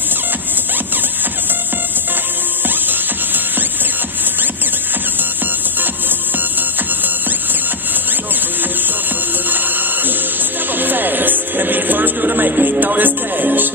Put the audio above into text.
Step up fast and be the first girl to make me throw this cash.